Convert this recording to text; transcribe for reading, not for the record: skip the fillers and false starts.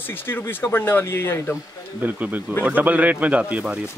60 rupees का पड़ने वाली है ये आइटम। बिल्कुल बिल्कुल, और डबल रेट में जाती है बारी अपनी।